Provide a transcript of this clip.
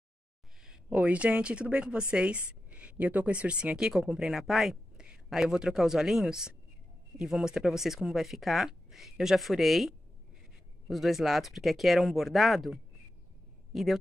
Oi, gente, tudo bem com vocês? E eu tô com esse ursinho aqui que eu comprei na Pai. Aí eu vou trocar os olhinhos e vou mostrar pra vocês como vai ficar. Eu já furei os dois lados, porque aqui era um bordado e deu